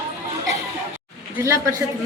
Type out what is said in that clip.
జిల్లా పరిషత్.